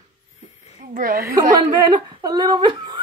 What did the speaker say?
Bruh. Come on, Ben. A little bit more.